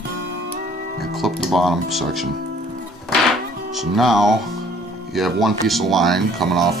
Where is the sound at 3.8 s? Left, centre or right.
Centre.